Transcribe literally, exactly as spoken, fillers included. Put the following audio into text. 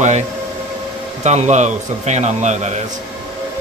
It's on low, so the fan on low, that is.